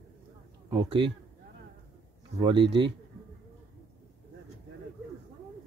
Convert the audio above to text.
OK، valider.